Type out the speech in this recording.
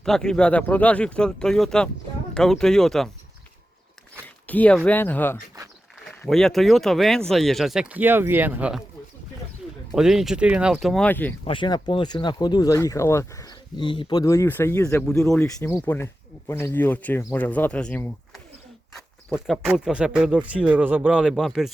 Так, ребята, продажі Toyota, кажу Toyota. Kia Venga. Бо є Toyota Venza є, а це Kia Venga. 1.4 на автоматі, машина повністю на ходу, заїхала і по дворі все їздить, буду ролик зніму у понеділок, чи може завтра зніму. Подкапотка все, передок цілий, розібрали, бампер.